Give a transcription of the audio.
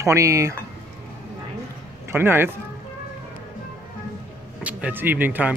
29th. It's evening time.